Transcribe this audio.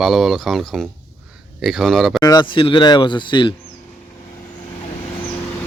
ভালো ভালো খাওয়ান খামো। এই খাওয়ান ওরা সিল করে বসে সিল।